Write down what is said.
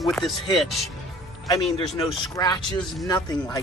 With this hitch. I mean, there's no scratches, nothing like